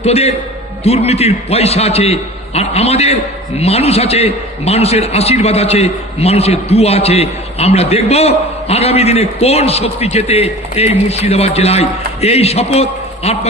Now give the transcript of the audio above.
তোদের দুর্নীতির পয়সা আছে, আর আমাদের মানুষ আছে, মানুষের আশীর্বাদ আছে, মানুষের দোয়া আছে। আমরা দেখব আগামী দিনে কোন শক্তি জেতে এই মুর্শিদাবাদ জেলায়। এই শপথ আপনার।